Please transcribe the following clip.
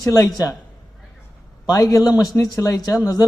शिलाईच्या, पाय गेलं मशनीत शिलाईच्या, नजर.